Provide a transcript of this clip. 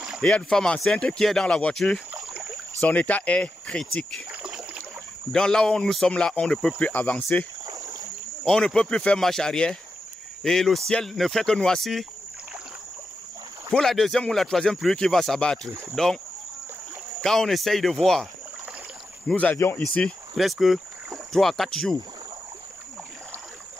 Il y a une femme enceinte qui est dans la voiture. Son état est critique. Dans là où nous sommes là, on ne peut plus avancer. On ne peut plus faire marche arrière. Et le ciel ne fait que noircir pour la deuxième ou la troisième pluie qui va s'abattre. Donc, quand on essaye de voir, nous avions ici presque 3 à 4 jours.